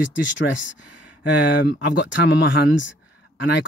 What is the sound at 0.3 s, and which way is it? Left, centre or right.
Speech, left.